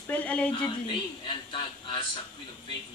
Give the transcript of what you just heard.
Spell allegedly. Name and tag as Queen of Fake.